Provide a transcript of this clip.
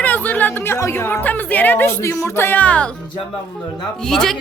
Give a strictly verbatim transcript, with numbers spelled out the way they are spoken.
Hazırladım ya. O yumurtamız yere düştü. Yumurtayı al. Yiyeceğim ben bunları. Ne yapayım? Yiyecek.